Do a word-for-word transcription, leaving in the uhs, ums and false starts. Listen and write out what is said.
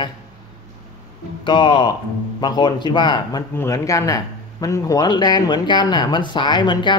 ก็บางคนคิดว่ามันเหมือนกันน่ะ มันหัวแลนเหมือนกันน่ะ มันสายเหมือนกัน